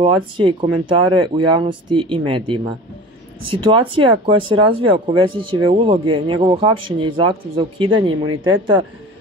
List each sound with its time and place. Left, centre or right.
0.0 s speech: right